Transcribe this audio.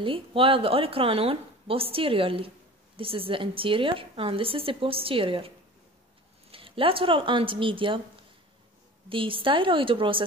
While the olecranon posteriorly. This is the anterior and this is the posterior. Lateral and medial, the styloid process.